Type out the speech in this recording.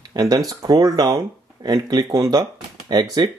And then scroll down and click on the exit.